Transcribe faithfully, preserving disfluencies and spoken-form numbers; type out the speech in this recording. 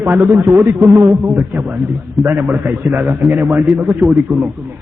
പലതും ചോദിക്കുന്നു. എന്തൊക്കെയാ വേണ്ടി, എന്താ നമ്മൾ കഴിച്ചിലാകാം, എങ്ങനെ വേണ്ടി എന്നൊക്കെ ചോദിക്കുന്നു.